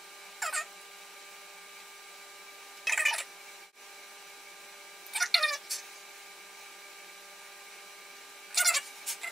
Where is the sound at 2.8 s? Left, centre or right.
Centre.